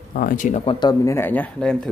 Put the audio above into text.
Anh chị nào quan tâm thì liên hệ nhé. Đây em thử.